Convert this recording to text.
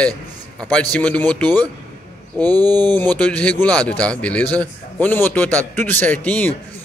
A parte de cima do motor ou o motor desregulado, tá? Beleza? Quando o motor tá tudo certinho,